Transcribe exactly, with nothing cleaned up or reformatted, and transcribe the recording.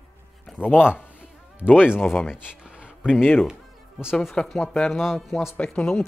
Vamos lá. Dois novamente. Primeiro, você vai ficar com a perna com um aspecto não